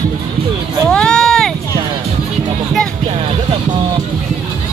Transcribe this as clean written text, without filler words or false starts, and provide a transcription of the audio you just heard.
Ôi. Trà và một trà rất là to.